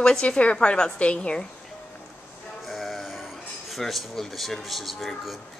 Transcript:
What's your favorite part about staying here? First of all, the service is very good.